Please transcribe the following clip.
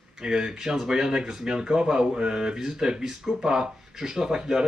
Ksiądz Bojanek wzmiankował wizytę biskupa Krzysztofa Hilarego.